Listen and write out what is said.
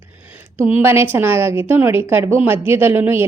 ತುಂಬಾ ಚೆನ್ನಾಗಾಗಿತ್ತು ನೋಡಿ. ಕಡುಬು ಮಧ್ಯದಲ್ಲೂ.